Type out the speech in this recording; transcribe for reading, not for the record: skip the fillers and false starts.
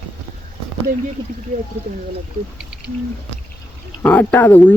இந்த இங்கேயே குட்டி குட்டியாக வச்சுருக்காங்க லட்டு. ஆட்டாத உள்ள.